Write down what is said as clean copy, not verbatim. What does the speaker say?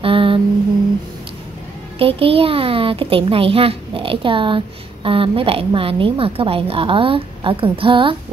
Cái tiệm này ha, để cho mấy bạn mà nếu mà các bạn ở Cần Thơ.